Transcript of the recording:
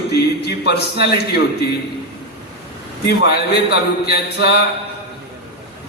होती, जी पर्सनॅलिटी होती, ती वाळवे तालुक्याचा.